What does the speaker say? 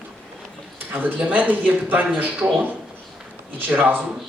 Але для мене є питання, що і чи разом.